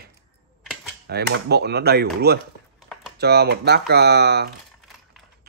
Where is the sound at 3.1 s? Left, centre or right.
Right.